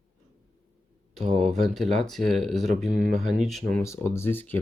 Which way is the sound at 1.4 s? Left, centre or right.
Centre.